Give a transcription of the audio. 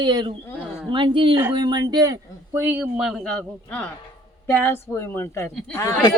మంచినీళ్ళు పోయమంటే పొయ్యి మనకు ప్యాస్ పోయమంటారు.